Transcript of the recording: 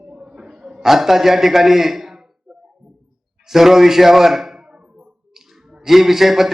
आत्ता ज्या ठिकाणी सर्व विषयावर जी विषयपत्रिका.